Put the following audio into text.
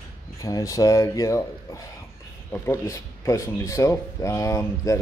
Okay, so yeah, I bought this personally myself. That